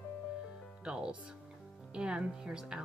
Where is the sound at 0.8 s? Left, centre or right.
Centre.